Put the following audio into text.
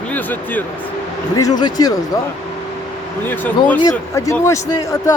Ближе Тирас. Ближе уже Тирас, да? У них сейчас Но у них одиночные атаки.